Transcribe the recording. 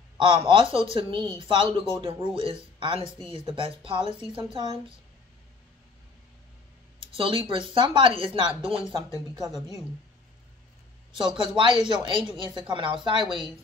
Also, to me, follow the golden rule is honesty is the best policy sometimes. So Libra, somebody is not doing something because of you. So, because why is your angel answer coming out sideways?